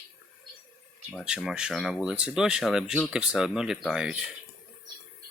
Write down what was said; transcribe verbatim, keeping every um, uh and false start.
Бачимо, що на вулиці дощ, але бджілки все одно літають.